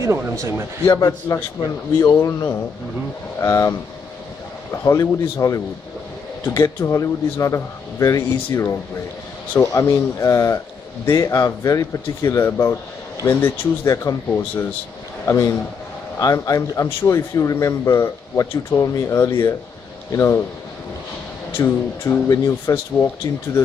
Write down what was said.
You know what I'm saying, man? Yeah, but Lakshman, we all know Hollywood is Hollywood. To get to Hollywood is not a very easy roadway. So, I mean, they are very particular about when they choose their composers. I mean, I'm sure if you remember what you told me earlier, you know, to when you first walked into the